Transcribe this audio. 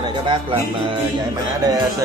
Này các bác làm giải mã DAC.